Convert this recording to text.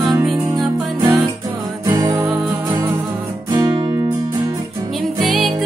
Amin nga panagduadua. Ngem ti.